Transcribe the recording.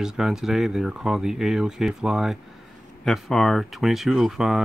Just got in today. They are called the Aokfly FR2205